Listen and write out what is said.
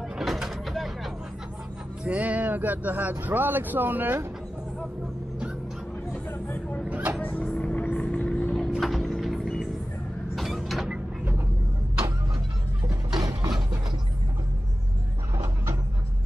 Damn, I got the hydraulics on there.